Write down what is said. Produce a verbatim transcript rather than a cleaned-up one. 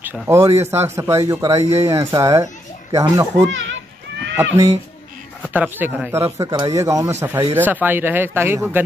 और ये साफ सफाई जो कराई है, ये ऐसा है कि हमने खुद अपनी तरफ से कराई तरफ से कराई है, गांव में सफाई रहे सफाई रहे ताकि कोई।